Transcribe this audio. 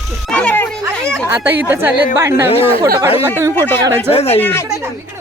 आता इथं चाललेत भांडणं. मी फोटो काढू का तुम्ही फोटो काढायचं?